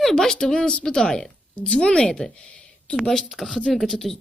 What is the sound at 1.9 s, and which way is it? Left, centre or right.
Speech, centre.